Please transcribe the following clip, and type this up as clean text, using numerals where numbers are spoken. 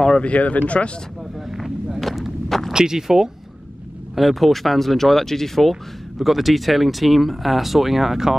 Car over here of interest. GT4. I know Porsche fans will enjoy that GT4. We've got the detailing team sorting out a car.